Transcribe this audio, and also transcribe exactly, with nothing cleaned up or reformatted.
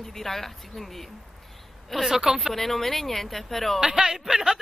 Di ragazzi, quindi Posso confermare. Né nome né niente, però Hai appena.